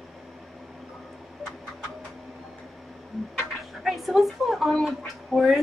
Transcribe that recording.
Alright, so what's going on with Taurus?